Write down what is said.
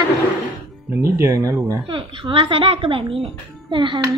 มันนิดเดียวเองนะลูกนะ ใช่ของลาซาด้าก็แบบนี้แหละนะคะ